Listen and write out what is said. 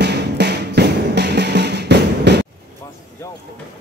(no speech)